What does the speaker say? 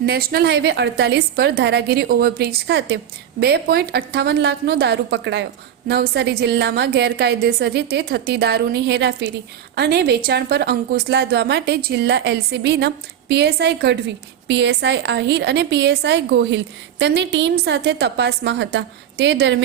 National highway 48 પર ધારાગીરી overbridge ખાતે 2.58 લાખનો દારૂ પકડાયો. નવસારી જિલ્લામાં ગેરકાયદેસર રીતે થતી દારૂની હેરાફેરી અને વેચાણ પર અંકુશ લાદવા માટે જિલ્લા એલસીબીના પીએસઆઈ ગઢવી, પીએસઆઈ આહિર અને પીએસઆઈ ગોહિલ તેમની ટીમ સાથે તપાસમાં હતા. તે દરમિયાન.